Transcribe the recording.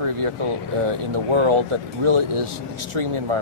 Vehicle in the world that really is extremely environmentally.